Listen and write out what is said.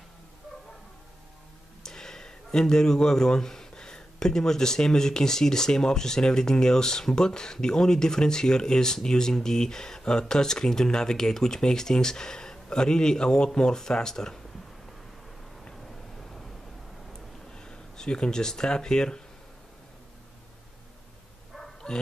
And there you go, everyone. Pretty much the same, as you can see, the same options and everything else, but the only difference here is using the touchscreen to navigate, which makes things really a lot more faster. So you can just tap here.